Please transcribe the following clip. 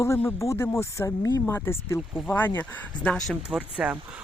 Коли ми будемо самі мати спілкування з нашим Творцем.